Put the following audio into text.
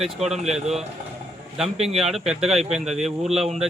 తెచ్చుకోవడం లేదు. Dumping yard పెద్దగా అయిపోయింది. అది ఊర్లో ఉండే.